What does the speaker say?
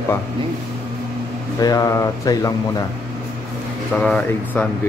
Pa. Kaya chai lang muna. Saka egg sandwich.